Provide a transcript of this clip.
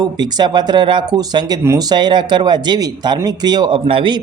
ભિક્ષાપાત્ર રાખવું, સંગીત મુશાયરા કરવા જેવી ધાર્મિક ક્રિયાઓ અપનાવી.